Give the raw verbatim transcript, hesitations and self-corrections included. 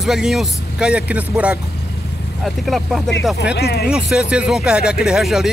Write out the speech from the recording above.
Os velhinhos caem aqui nesse buraco. Aí tem aquela parte ali da frente, não sei se eles vão carregar aquele resto ali.